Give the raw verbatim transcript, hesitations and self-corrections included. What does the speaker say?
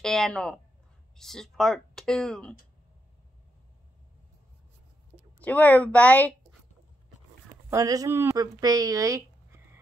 Channel. This is part two. See where everybody. Well, this is Bailey.